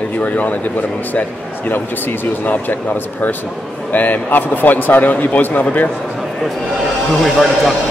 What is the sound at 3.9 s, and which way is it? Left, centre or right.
A man's voice, left.